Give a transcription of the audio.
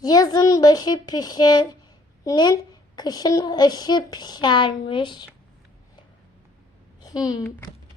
Yazın başı pişenin kışın aşı pişermiş.